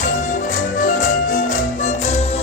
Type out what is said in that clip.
(no speech)